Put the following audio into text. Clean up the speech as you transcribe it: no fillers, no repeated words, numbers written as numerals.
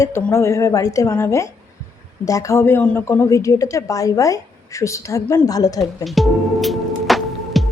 তোমরাও এভাবে বাড়িতে বানাবে। দেখা হবে অন্য কোনো ভিডিওটাতে। বাই বাই, সুস্থ থাকবেন, ভালো থাকবেন।